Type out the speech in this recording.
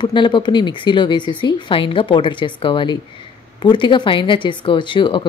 పుట్నాల పప్పుని మిక్సీలో వేసేసి ఫైన్గా పౌడర్ చేసుకోవాలి. పూర్తిగా ఫైన్గా చేసుకోవచ్చు.